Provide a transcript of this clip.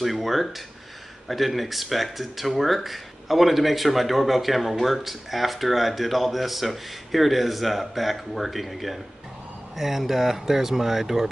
Worked. I didn't expect it to work. I wanted to make sure my doorbell camera worked after I did all this, so here it is back working again. And there's my doorbell.